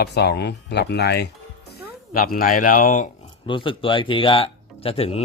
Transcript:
อบสองหลับใน หลับในแล้วรู้สึกตัวอีกทีก็จะถึง